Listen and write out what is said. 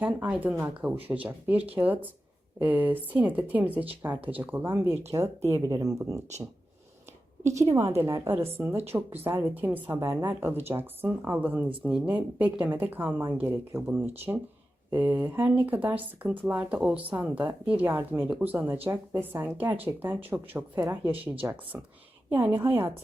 Aydınlığa kavuşacak bir kağıt, seni de temize çıkartacak olan bir kağıt diyebilirim bunun için. İkili vadeler arasında çok güzel ve temiz haberler alacaksın Allah'ın izniyle. Beklemede kalman gerekiyor bunun için. Her ne kadar sıkıntılarda olsan da bir yardım eli uzanacak ve sen gerçekten çok çok ferah yaşayacaksın. Yani hayatı